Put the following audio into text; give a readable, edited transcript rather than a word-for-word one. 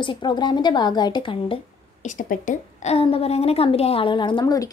Music പ്രോഗ്രാമിന്റെ ഭാഗമായിട്ട് കണ്ട് ഇഷ്ടപ്പെട്ട് എന്താ പറയുക, അങ്ങനെ കമ്പനിയായ ആളുകളാണ്. നമ്മൾ.